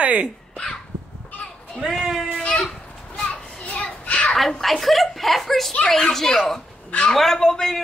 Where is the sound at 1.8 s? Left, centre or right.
Centre.